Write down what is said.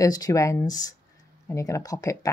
Those two ends, and you're going to pop it back.